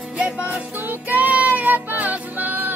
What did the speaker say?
Ye pas tuke, ye pas.